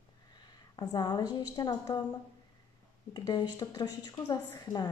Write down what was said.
A záleží ještě na tom, když to trošičku zaschne,